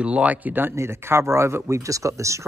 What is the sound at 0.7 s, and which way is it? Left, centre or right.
Speech, right.